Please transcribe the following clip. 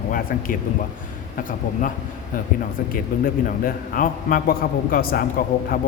ว่าสังเกตเบิ่งบ่นะครับผมเนาะพี่น้องสังเกตเบิ่งเด้อพี่น้องเด้อเอามากบ่ครับผม93 96ถ้าบ่